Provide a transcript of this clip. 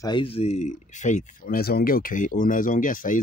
Saizi Faith, unaweza ongea saizi.